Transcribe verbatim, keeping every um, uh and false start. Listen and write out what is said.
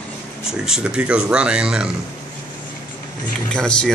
So you see the Pico's running, and you can kind of see.